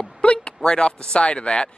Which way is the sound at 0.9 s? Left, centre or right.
Left.